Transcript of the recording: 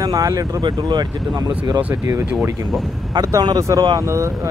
4 litre petrol അടിച്ചിട്ട് നമ്മൾ zero set ചെയ്ത് വെച്ച് ഓടിക്കുമ്പോൾ അടുത്ത തവണ റിസർവ് ആകുന്നത്.